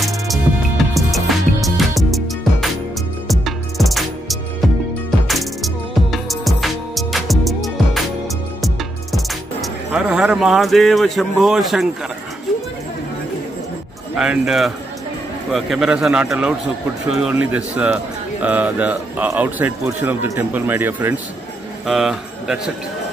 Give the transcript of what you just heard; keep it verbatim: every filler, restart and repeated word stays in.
Har Har Mahadev Shambho Shankara. And uh, uh, cameras are not allowed, so could show you only this uh, uh, the outside portion of the temple, my dear friends. Uh, that's it.